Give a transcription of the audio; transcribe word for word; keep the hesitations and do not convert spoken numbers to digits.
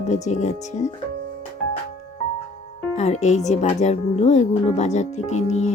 বেজে গেছে। আর এই যে বাজারগুলো, এগুলো বাজার থেকে নিয়ে।